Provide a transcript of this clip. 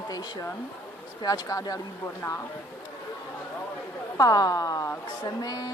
Zpěvačka Adele, výborná. Pak se mi